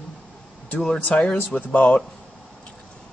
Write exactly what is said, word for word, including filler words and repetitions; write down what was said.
Dueler tires with about